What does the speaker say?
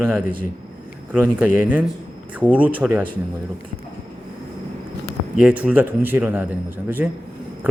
일어나야 되지. 그러니까 얘는 교로 처리하시는 거예요. 이렇게. 얘 둘 다 동시에 일어나야 되는 거죠. 그지?